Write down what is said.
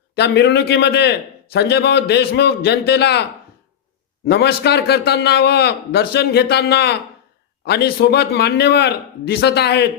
त्या मिरवणुकीमध्ये संजयभाऊ देशमुख जनतेला नमस्कार करताना व दर्शन घेताना आणि सोबत मान्यवर दिसत आहेत.